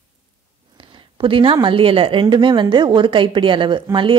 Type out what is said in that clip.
புதினா மல்லி இலை ரெண்டுமே வந்து ஒரு கைப்பிடி அளவு. மல்லி